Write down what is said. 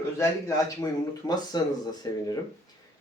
Özellikle açmayı unutmazsanız da sevinirim.